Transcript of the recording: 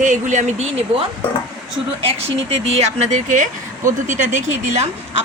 এগুলি আমি দিয়ে নেব। শুধু এক সিনিতে দিয়ে আপনাদেরকে পদ্ধতিটা দেখিয়ে দিলাম।